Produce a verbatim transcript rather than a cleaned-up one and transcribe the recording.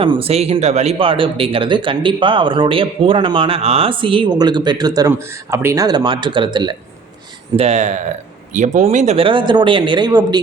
செய்கின்ற வழிபாடு அப்படிங்கிறது கண்டிப்பாக அவர்களுடைய பூரணமான ஆசியை உங்களுக்கு பெற்றுத்தரும் அப்படின்னா அதில் மாற்று கருத்து இல்லை. இந்த எப்போவுமே இந்த விரதத்தினுடைய நிறைவு அப்படி.